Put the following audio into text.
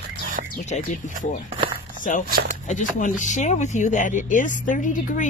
which I did before. So I just wanted to share with you that it is 30 degrees.